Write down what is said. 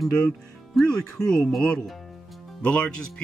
Down. Really cool model. The largest